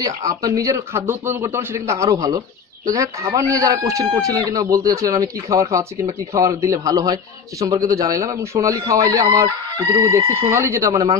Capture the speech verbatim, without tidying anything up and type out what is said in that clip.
আপনার নিজের খাদ্য উৎপাদন করতে পারেন সেটা কিন্তু আরও ভালো। তো যাই হোক, খাবার নিয়ে যারা কোশ্চেন করছিলেন কিংবা বলতে চাচ্ছিলেন আমি কি খাবার খাওয়াচ্ছি কিংবা কি খাবার দিলে ভালো হয় সে সম্পর্কে তো জানাইলাম। এবং সোনালি খাওয়াইলে আমার যতটুকু দেখছি সোনালি যেটা মানে মাংস।